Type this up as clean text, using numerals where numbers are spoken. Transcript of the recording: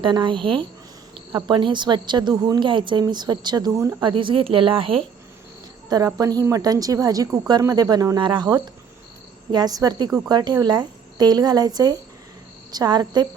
मटण आहे. आपण हे स्वच्छ धुवून घ्यायचं आहे. मी स्वच्छ धुवून आधीच घेतलेलं आहे. तर आपण ही मटणची भाजी कुकरमध्ये बनवणार आहोत. गॅसवरती कुकर ठेवला आहे, तेल घालायचं आहे. 4 ते